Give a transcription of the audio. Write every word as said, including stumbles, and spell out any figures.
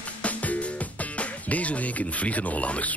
Deze week in Vliegende Hollanders.